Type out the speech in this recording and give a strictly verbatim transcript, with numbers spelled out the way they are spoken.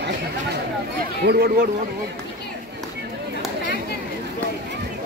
ஓடு ஓடு ஓடு ஓடு ஓடு.